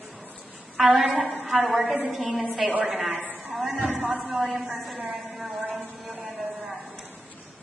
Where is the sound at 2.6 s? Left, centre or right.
Right.